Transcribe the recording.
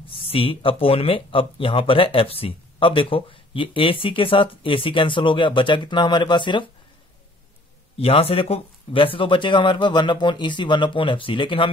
C upon में अब यहां पर है FC। अब देखो ये AC के साथ AC cancel हो गया, बचा कितना हमारे पास सिर्फ, यहां से देखो वैसे तो बचेगा हमारे पास 1 upon EC 1 upon FC, लेकिन हम।